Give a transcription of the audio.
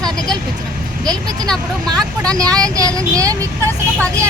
సార్ని గెలిపించినప్పుడు మాకు కూడా న్యాయం చేయలేదు. మేము ఇక్కడ 15.